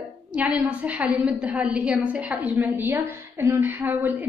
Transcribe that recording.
يعني النصيحة اللي نمدها اللي هي نصيحة إجمالية، أنه نحاول.